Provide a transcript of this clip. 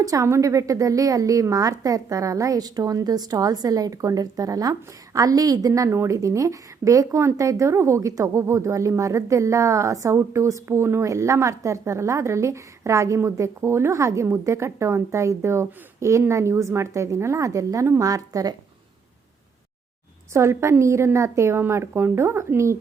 ಚಾಮುಂಡಿ ಬೆಟ್ಟದಲ್ಲಿ ಅಲ್ಲಿ ಮಾರ್ತಾ ಇರ್ತಾರಲ್ಲ, ಎಷ್ಟೊಂದು ಸ್ಟಾಲ್ಸ್ ಎಲ್ಲ ಇಟ್ಕೊಂಡಿರ್ತಾರಲ್ಲ, ಅಲ್ಲಿ ಇದನ್ನು ನೋಡಿದ್ದೀನಿ. ಬೇಕು ಅಂತ ಇದ್ದವರು ಹೋಗಿ ತೊಗೋಬೋದು. ಅಲ್ಲಿ ಮರದ್ದೆಲ್ಲ ಸೌಟು, ಸ್ಪೂನು ಎಲ್ಲ ಮಾರ್ತಾ ಇರ್ತಾರಲ್ಲ, ಅದರಲ್ಲಿ ರಾಗಿ ಮುದ್ದೆ ಕೋಲು ಹಾಗೆ ಮುದ್ದೆ ಕಟ್ಟೋ ಅಂತ ಇದು ಏನು ನಾನು ಯೂಸ್ ಮಾಡ್ತಾ ಇದ್ದೀನಲ್ಲ, ಅದೆಲ್ಲನೂ ಮಾರ್ತಾರೆ. ಸ್ವಲ್ಪ ನೀರನ್ನು ತೇವ ಮಾಡಿಕೊಂಡು.